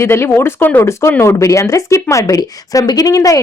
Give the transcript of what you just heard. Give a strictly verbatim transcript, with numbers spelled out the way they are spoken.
ಮಧ್ಯದಲ್ಲಿ ಓಡಿಸ್ಕೊಂಡು ಓಡಿಸ್ಕೊಂಡು ನೋಡ್ಬೇಡಿ, ಅಂದ್ರೆ ಸ್ಕಿಪ್ ಮಾಡಬೇಡಿ. ಫ್ರಮ್ ಬಿಗಿನಿಂಗ್ ಇಂದ.